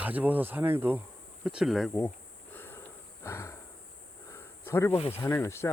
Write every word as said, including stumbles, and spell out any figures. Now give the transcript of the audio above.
가지버섯 산행도 끝을 내고 서리버섯 산행을 시작.